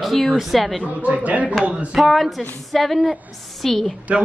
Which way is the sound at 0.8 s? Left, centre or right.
Right.